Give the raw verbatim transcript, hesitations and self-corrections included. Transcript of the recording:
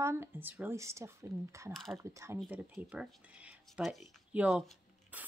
It's really stiff and kind of hard with tiny bit of paper, but you'll